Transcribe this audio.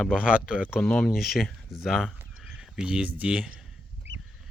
Набагато економніші за в їзді.